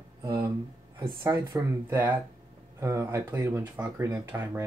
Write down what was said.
Aside from that, I played a bunch of Ocarina of Time.